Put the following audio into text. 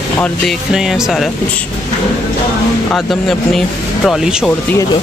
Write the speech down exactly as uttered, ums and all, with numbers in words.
और देख रहे हैं सारा कुछ। आदम ने अपनी ट्रॉली छोड़ दी है जो।